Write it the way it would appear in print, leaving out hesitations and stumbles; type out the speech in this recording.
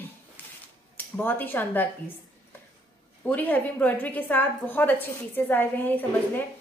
बहुत ही शानदार पीस, पूरी हैवी एम्ब्रॉयडरी के साथ बहुत अच्छे पीसेस आए हुए हैं, ये समझ लें।